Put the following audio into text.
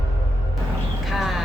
ค่ะ